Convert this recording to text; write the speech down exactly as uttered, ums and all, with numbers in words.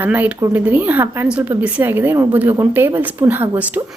ಪ್ಯಾನ್ನ ಇಟ್ಕೊಂಡಿದ್ದೀನಿ. ಆ ಪ್ಯಾನ್ ಸ್ವಲ್ಪ ಬಿಸಿ ಆಗಿದೆ, ನೋಡ್ಬೋದು. ಇವಾಗ ಒಂದು ಟೇಬಲ್ ಸ್ಪೂನ್ ಆಗುವಷ್ಟು.